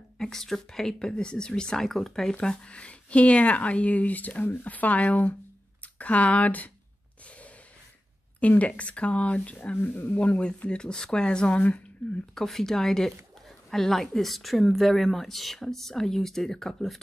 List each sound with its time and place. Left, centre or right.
0.2 s speech: centre
2.3 s speech: centre
8.4 s speech: left
9.8 s speech: left
10.1 s speech: left
10.7 s speech: centre
12.4 s speech: centre